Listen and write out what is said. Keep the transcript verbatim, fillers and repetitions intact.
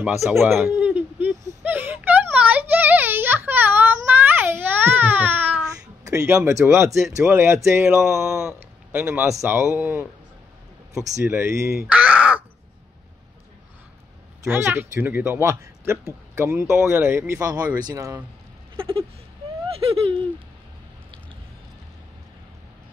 抹手啊！佢唔係姐嚟噶，佢係我阿媽嚟噶。佢而家咪做咗阿姐，做咗你阿姐咯，等你抹手，服侍你。仲有食得斷咗幾多？哇！一咁多嘅你，搣翻開佢先啦。